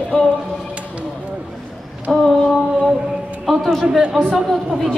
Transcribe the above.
O to, żeby osoby odpowiedzialne.